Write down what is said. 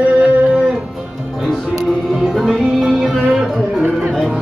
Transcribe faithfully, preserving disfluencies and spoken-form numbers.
I see the me in her hair.